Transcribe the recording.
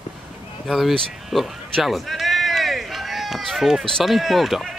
The other is, oh, Jallen. That's 4 for Sonny. Well done.